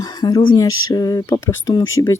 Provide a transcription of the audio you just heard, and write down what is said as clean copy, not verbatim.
Również po prostu musi być.